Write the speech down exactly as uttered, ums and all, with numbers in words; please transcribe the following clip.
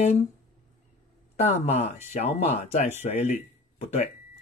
大马小马在水里，不对。